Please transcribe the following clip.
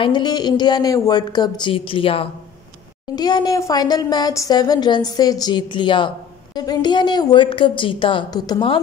Finally India ने world cup जीत लिया। India ने final match 7 run से जीत लिया। जब इंडिया ने वर्ल्ड कप जीता तो तमाम।